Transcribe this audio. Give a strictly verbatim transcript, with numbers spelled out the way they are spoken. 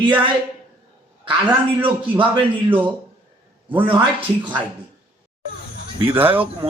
CBI কারা নিল, কিভাবে নিল, মনে হয় ঠিক হয়নি। বিধায়ক।